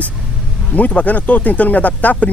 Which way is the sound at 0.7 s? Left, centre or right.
Left.